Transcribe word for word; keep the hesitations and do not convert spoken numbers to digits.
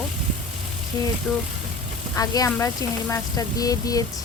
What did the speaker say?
সেহেতু আগে আমরা চিংড়ি মাছটা দিয়ে দিয়েছি।